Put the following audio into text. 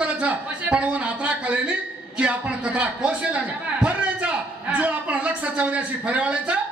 पण ओन अतरा कळेनी की आपण कतरा कोसेलन फररे छा, जो आपण लक्ष 84 फरेवाळे छा,